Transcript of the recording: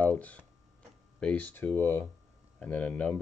Base Tua, and then a number.